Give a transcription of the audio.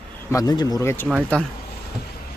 맞는지 모르겠지만 일단.